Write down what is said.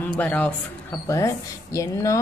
Number of, அப்போ என்.